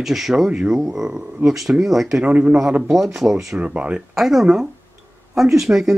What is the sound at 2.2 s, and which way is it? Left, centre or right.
Speech, right.